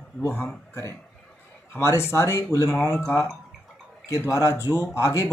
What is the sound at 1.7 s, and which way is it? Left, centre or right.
Speech, left.